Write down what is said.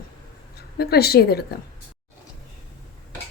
ഒന്ന് ക്രഷ് ചെയ്തെടുക്കാം.